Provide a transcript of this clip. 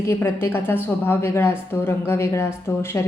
की प्रत्येकाचा स्वभाव वेगळा असतो, रंग वेगळा असतो, शरीर.